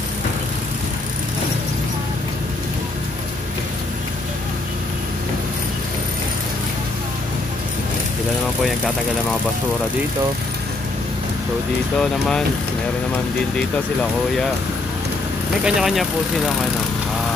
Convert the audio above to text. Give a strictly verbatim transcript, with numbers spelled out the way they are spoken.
Sila naman po yung nagtatanggal ng mga basura dito. So dito naman, meron naman din dito sila kuya. May kanya-kanya po silang ano, ah,